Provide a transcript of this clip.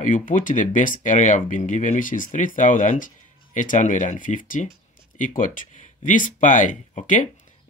You put the base area I've been given, which is 3,850, equal to this pi, okay?